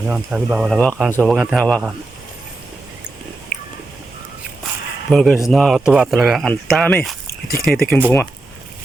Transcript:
Yan, sabi bawal hawakan, so huwag natin hawakan. Pero guys, nakakatuwa talaga. Ang dami. Itik na itik yung bunga.